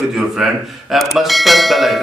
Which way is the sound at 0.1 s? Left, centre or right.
Centre.